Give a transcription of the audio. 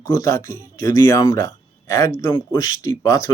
যোগ্যতাকে যদি আমরা একদম কোষ্ঠী পাথর।